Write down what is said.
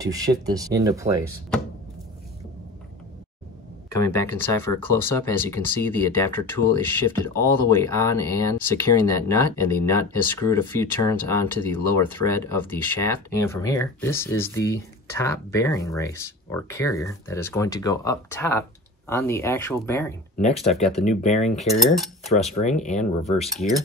to shift this into place. Coming back inside for a close-up, as you can see, the adapter tool is shifted all the way on and securing that nut, and the nut has screwed a few turns onto the lower thread of the shaft. And from here, this is the top bearing race or carrier that is going to go up top on the actual bearing. Next, I've got the new bearing carrier, thrust ring, and reverse gear.